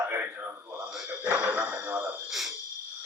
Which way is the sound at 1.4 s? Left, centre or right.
Right.